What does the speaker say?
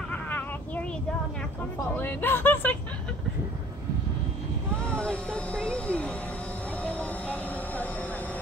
Here you go. Now come fall in. I was like, oh, that's so crazy. Like it won't get any closer.